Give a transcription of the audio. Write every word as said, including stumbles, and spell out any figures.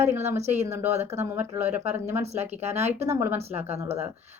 കാര്യങ്ങൾ നമ്മൾ ചെയ്യുന്നുണ്ടോ അതൊക്കെ നമ്മൾ മറ്റുള്ളവരെ പറഞ്ഞ് മനസ്സിലാക്കിക്കാനായിട്ട് നമ്മൾ മനസ്സിലാക്കുക എന്നുള്ളതാണ്.